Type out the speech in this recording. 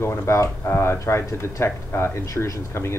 Going about trying to detect intrusions coming in.